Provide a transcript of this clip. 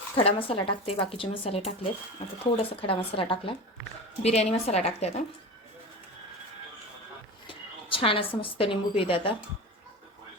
खडा मसाला टाकते, बाकीचे मसाले टाकलेत. आता थोडासा खडा मसाला टाकला, बिर्याणी मसाला टाकते आता. छान असं मस्त लिंबू पिते आता.